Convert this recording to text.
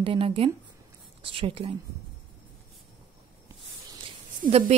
Then again straight line. The